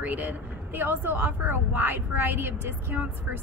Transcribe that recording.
They also offer a wide variety of discounts for